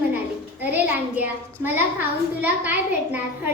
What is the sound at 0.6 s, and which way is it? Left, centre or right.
A child's voice, centre.